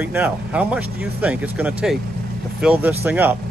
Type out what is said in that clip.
Now, how much do you think it's going to take to fill this thing up?